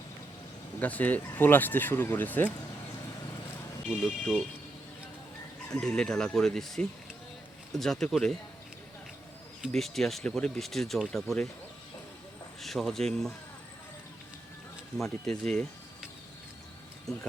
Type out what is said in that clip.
গাছে ফুল আসতে শুরু করেছে, গুলো একটু ঢিলে ঢালা করে দিচ্ছি, যাতে করে বৃষ্টি আসলে পরে বৃষ্টির জলটা পরে সহজেই মাটিতে যেয়ে।